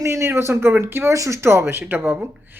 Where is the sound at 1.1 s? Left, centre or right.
Right.